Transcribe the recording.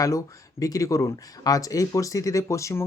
আলু বিক্রি করুন। আজ এই পরিস্থিতিতে পশ্চিমবঙ্গ।